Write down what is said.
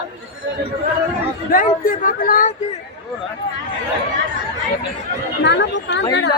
ಬೆಂಕಿ ಬಬಲಾದಿ. ನಾನು.